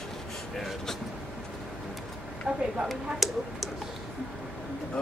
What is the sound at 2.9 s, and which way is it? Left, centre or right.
Speech, centre.